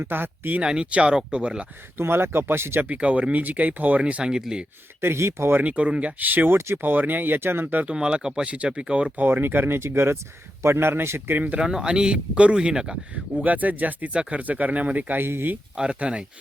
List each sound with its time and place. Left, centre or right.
0.0 s speech: right
0.6 s speech: centre
2.0 s speech: right
2.8 s speech: right
4.9 s a man's voice: right
5.6 s speech: right
7.9 s speech: centre
9.1 s a man's voice: right
11.4 s speech: centre
15.2 s speech: right
15.7 s speech: centre